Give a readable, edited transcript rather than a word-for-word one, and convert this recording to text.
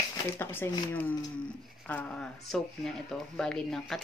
Pakita ko sa inyo yung soap niya. Ito, bali na cut.